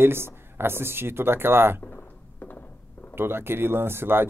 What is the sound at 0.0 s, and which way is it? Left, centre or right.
Speech, right.